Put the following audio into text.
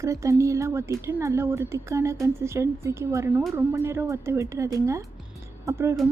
இருக்கிற தண்ணியெல்லாம் வற்றிட்டு நல்லா ஒரு திக்கான கன்சிஸ்டன்சிக்கு வரணும். ரொம்ப நேரம் வற்ற விட்டுறாதீங்க. அப்புறம் ரொம்ப